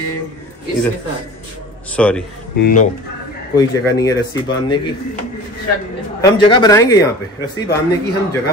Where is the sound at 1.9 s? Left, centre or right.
Centre.